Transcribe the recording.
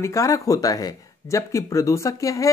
हानिकारक होता है, जबकि प्रदूषक क्या है?